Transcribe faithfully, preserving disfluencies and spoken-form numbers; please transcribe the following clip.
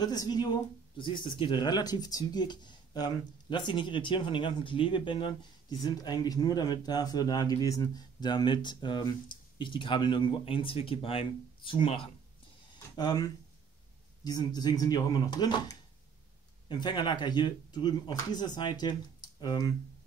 Drittes Video, du siehst, es geht relativ zügig. Ähm, lass dich nicht irritieren von den ganzen Klebebändern. Die sind eigentlich nur damit dafür da gewesen, damit ähm, ich die Kabel nirgendwo einzwicke beim Zumachen. Ähm, die sind, deswegen sind die auch immer noch drin. Empfänger lag ja hier drüben auf dieser Seite. Ähm,